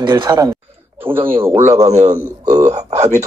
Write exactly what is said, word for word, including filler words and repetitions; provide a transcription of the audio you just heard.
될 사람. 총장님 올라가면 그 합의.